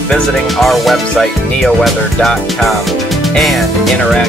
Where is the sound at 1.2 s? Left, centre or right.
Centre.